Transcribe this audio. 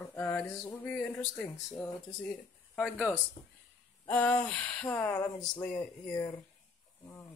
This will be interesting, so to see how it goes. Let me just lay it here.